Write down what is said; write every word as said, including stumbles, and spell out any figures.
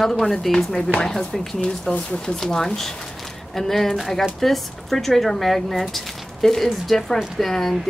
Another one of these. Maybe my husband can use those with his lunch. And then I got this refrigerator magnet. It is different than